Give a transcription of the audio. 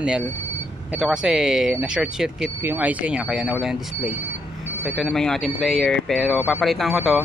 Ito kasi na short circuit ko yung IC niya kaya nawala ng display. So ito naman yung ating player, pero papalitan ko to.